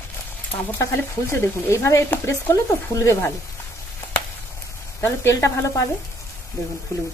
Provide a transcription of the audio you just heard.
পাঁপড়টা খালি ফুলছে দেখুন, এইভাবে একটু প্রেস করলে তো ফুলবে ভালো, তাহলে তেলটা ভালো পাবে। দেখুন ফুলে।